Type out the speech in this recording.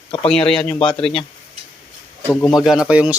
Kapangyarihan yung battery niya. Kung gumagana pa yung